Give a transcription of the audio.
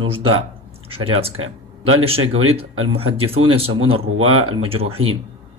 Нужда шариатская. Далее шейх говорит: «Аль-мухаддисуна يسمون الرواة المجروحين».